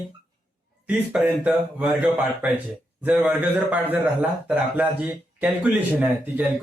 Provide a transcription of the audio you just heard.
30 पर्यंत वर्ग पाठ पाहिजे. जर वर्ग जर पाठ जर राहिला तर आपला जी कॅल्क्युलेशन आहे ती.